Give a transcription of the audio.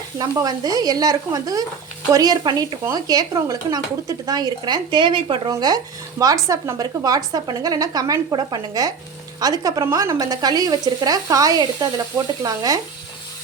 நம்ம வந்து எல்லாருக்கும் வந்து கொரியர் பண்ணிகிட்ருக்கோம். கேட்குறவங்களுக்கு நான் கொடுத்துட்டு தான் இருக்கிறேன். தேவைப்படுறவங்க வாட்ஸ்அப் நம்பருக்கு வாட்ஸ்அப் பண்ணுங்கள், இல்லைன்னா கமெண்ட் கூட பண்ணுங்கள். அதுக்கப்புறமா நம்ம இந்த கழுவி வச்சுருக்கிற காயை எடுத்து அதில் போட்டுக்கலாங்க.